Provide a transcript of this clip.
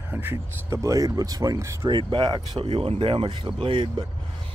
And the blade would swing straight back so you wouldn't damage the blade. But